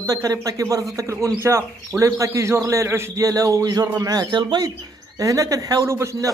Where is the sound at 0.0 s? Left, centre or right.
Right.